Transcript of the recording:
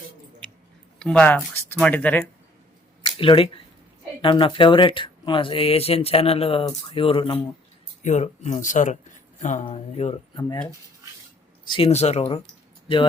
ತುಂಬ ಮಸ್ತ್ ಮಾಡಿದ್ದಾರೆ. ಇಲ್ಲಿ ನೋಡಿ, ನನ್ನ favourite Asian channel ಇವರು, ನಮ್ಮ ಇವರು ಸರ್, ಇವರು ನಮ್ಮ ಯಾರು, ಸೀನು ಸರ್ ಅವರು.